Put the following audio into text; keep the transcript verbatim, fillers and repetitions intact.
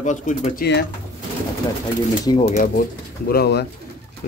पास कुछ बच्चे हैं। अच्छा अच्छा ये मिसिंग हो गया, बहुत बुरा हुआ है।